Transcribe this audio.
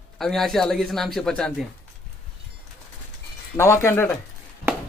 अब यहाँ से अलग ही नाम से पहचानते हैं। नवा कैंडिडेट है।